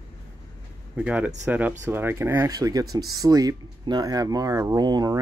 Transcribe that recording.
We got it set up so that I can actually get some sleep, not have Mara rolling around.